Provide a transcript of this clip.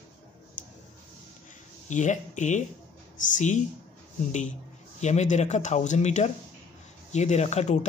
ये है ACD, ये हमें दे रखा 1000 मीटर, ये दे रखा टोटल।